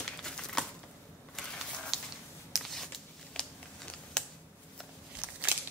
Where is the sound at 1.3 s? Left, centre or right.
Centre.